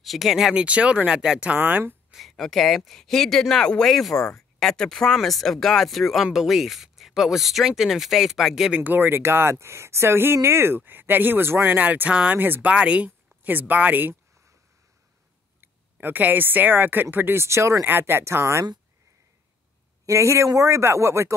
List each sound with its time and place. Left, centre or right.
0.0 s speech: centre
0.6 s speech: centre
1.6 s speech: right
2.1 s speech: centre
8.8 s speech: right
12.4 s speech: right
12.7 s speech: right
15.6 s speech: right
17.5 s speech: right
17.8 s speech: right
20.1 s speech: right